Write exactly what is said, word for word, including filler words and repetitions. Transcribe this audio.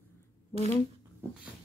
म्हणून.